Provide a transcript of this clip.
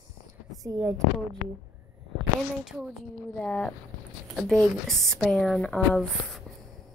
See, I told you. And I told you that a big span of.